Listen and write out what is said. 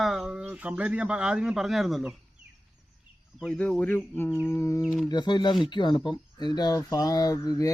Complaint ഞാൻ ആദ്യമേ പറഞ്ഞായിരുന്നല്ലോ. അപ്പോൾ ഇത് ഒരു രസമില്ലാതെ നിൽക്കുകയാണ് ഇപ്പം. ഇതിന്റെ.